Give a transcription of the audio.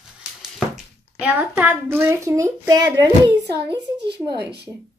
Ela tá dura que nem pedra, olha isso, ela nem se desmancha.